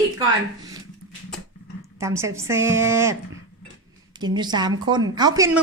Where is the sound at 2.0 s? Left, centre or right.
Centre.